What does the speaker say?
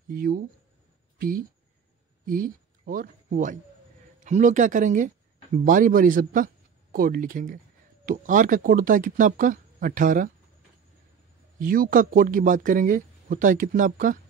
U, P, E और Y। हम लोग क्या करेंगे, बारी बारी सबका कोड लिखेंगे। तो R का कोड होता है कितना आपका? 18। U का कोड की बात करेंगे होता है कितना आपका?